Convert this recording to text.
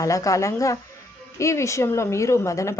చాలా కాలంగా ఈ విషయంలో మీరు మదన.